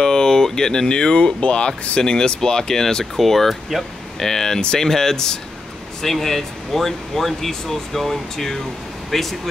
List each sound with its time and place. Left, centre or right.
0.0 s speech: centre